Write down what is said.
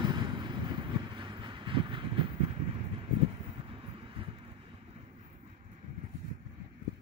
(no speech)